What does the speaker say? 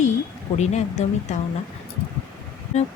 করি না একদমই তাও না।